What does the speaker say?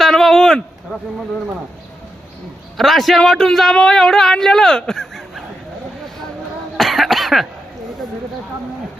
वाहून राशन वाटून जा बाबा, एवढं आणलेलं.